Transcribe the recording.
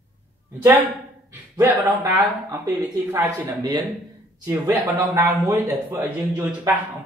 អញ្ចឹងវគ្គបណ្ដុះបណ្ដាលអំពីវិធីក្លាយជាអ្នកមានជាវគ្គបណ្ដុះបណ្ដាលមួយដែលធ្វើឲ្យយើងយល់ច្បាស់។